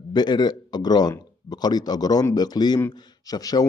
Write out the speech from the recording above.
بئر أجران بقرية أجران بإقليم شفشاون.